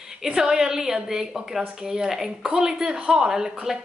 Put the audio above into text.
Idag är jag ledig och idag ska jag göra en kollektiv haul eller.